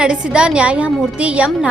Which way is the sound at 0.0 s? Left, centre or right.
Right.